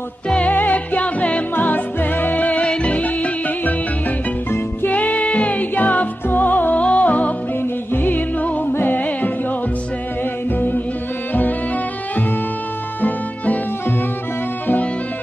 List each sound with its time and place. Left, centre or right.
0.5 s music: left
1.5 s music: left
2.6 s music: left
13.0 s music: left